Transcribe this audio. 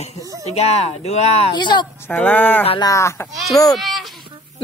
Tiga, dua, Yusuf. Salah. Salah. Sebut.